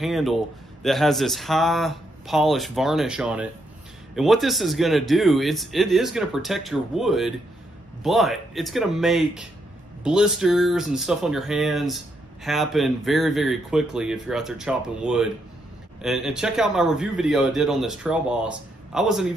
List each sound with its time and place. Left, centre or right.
0.0 s speech: centre